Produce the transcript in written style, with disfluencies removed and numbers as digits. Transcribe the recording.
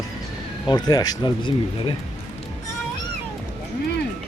Orta yaşlılar bizim gibileri.